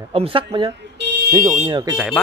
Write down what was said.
Âm sắc nhá. Ví dụ như là cái giải bass.